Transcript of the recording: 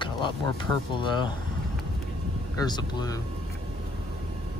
Got a lot more purple though. There's the blue.